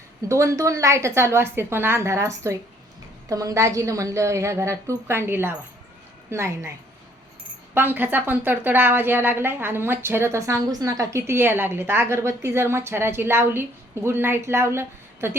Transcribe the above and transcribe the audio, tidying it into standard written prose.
दोन दोन लाईट चालू असते पण अंधार असतोय. तर मग दाजीला म्हणलं, ह्या घरात टूप कांडी लावा. नाही नाही, पंख्याचा पण तडतड आवाज यायला लागलाय आणि मच्छर तर सांगूच नका किती यायला लागले. तर अगरबत्ती जर मच्छराची लावली, गुड नाईट लावलं तर.